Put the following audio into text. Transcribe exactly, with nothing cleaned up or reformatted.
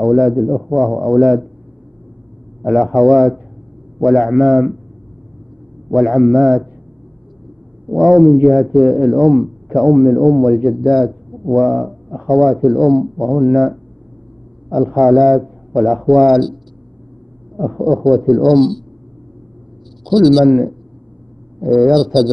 أولاد الأخوة وأولاد الأخوات والأعمام والعمات، أو من جهة الأم كأم الأم والجدات وأخوات الأم وهن الخالات والأخوال، أخوة الأم، كل من يرتبط.